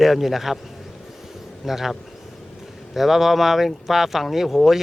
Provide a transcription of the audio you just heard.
ดิมอยู่นะครับ แต่ว่าพอมาเป็นฟ้าฝั่งนี้โห